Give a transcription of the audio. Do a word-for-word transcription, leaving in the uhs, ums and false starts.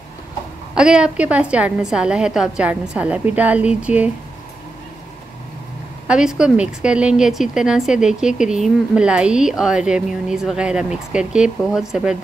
अगर आपके पास चाट मसाला है तो आप चाट मसाला भी डाल लीजिए। अब इसको मिक्स कर लेंगे अच्छी तरह से। देखिए क्रीम, मलाई और मेयोनीज़ वगैरह मिक्स करके बहुत ज़बरदस्त।